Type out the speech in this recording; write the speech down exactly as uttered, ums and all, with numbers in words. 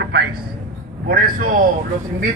País. Por eso los invito.